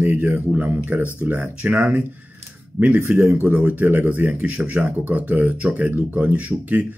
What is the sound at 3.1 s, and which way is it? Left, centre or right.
Speech, centre.